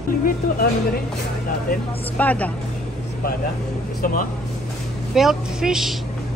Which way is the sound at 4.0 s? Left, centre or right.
Left.